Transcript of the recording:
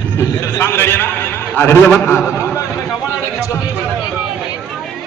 Song రెడీనా? Ready అమ్మా.